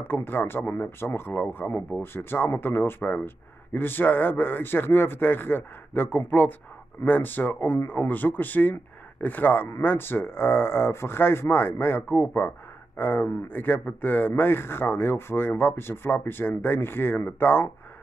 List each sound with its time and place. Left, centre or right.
0.0 s a man's voice: left